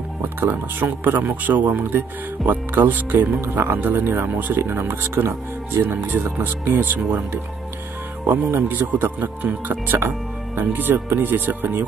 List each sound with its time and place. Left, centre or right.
0.7 s speech: right
8.3 s speech: right